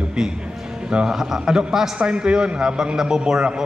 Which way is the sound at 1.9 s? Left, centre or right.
Right.